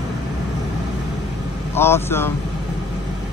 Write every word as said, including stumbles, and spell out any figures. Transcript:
Awesome.